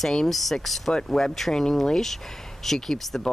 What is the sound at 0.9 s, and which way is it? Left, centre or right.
Speech, centre.